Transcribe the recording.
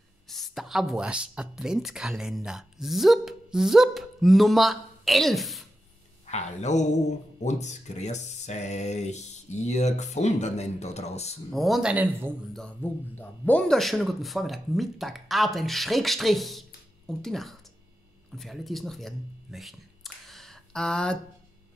Star Wars Adventkalender. Sup, Sup, Nummer 11. Hallo und grüß euch, ihr Gfundenen da draußen. Und einen wunderschönen guten Vormittag, Mittag, Abend, Schrägstrich und die Nacht. Und für alle, die es noch werden möchten.